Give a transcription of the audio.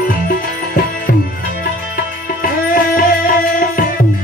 (no speech)